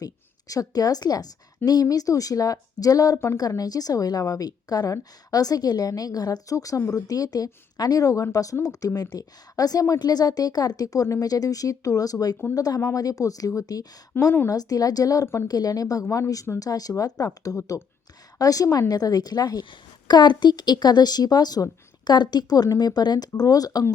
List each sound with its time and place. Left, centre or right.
0.0 s a woman's voice: left
20.1 s a woman's voice: left